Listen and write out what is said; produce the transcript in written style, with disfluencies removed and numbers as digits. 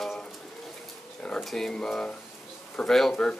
And our team prevailed. Very